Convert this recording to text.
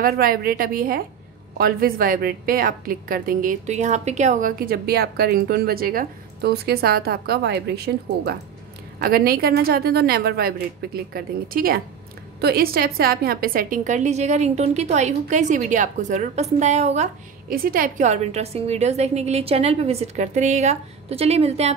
Never vibrate अभी है, always vibrate पे आप क्लिक कर देंगे। तो यहाँ पे क्या होगा कि जब भी आपका रिंगटोन बजेगा तो उसके साथ आपका वाइब्रेशन होगा। अगर नहीं करना चाहते हैं तो नेवर वाइब्रेट पे क्लिक कर देंगे, ठीक है। तो इस टाइप से आप यहाँ पे सेटिंग कर लीजिएगा रिंगटोन की। तो I hope guys ये वीडियो आपको ज़रूर पसंद आया होगा। इसी टाइप की और भी इंटरेस्टिंग वीडियोस देखने के लिए चैनल पे विजिट करते रहिएगा। तो चलिए मिलते हैं।